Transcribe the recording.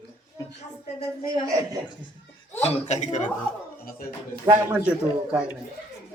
हसतातच लय भारी. मग काय करायचं, हसायचं नाही. काय म्हणते तू, काय नाही.